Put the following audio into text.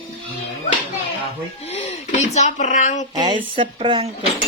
It's a prank. Ay, sa prank.